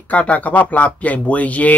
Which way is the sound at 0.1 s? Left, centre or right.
Left.